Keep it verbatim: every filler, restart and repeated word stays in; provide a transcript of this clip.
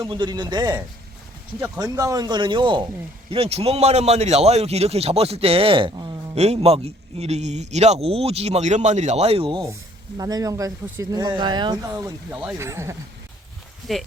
분들이 있는데 진짜 건강한 거는요. 네. 이런 주먹만한 마늘이 나와요. 이렇게 이렇게 잡았을 때, 어, 예? 막 이- 이- 일학 오지 막 이런 마늘이 나와요. 마늘명가에서 볼 수 있는 건가요? 네, 건강한 건 이렇게 나와요. 네.